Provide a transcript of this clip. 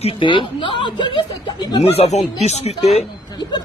Nous avons discuté.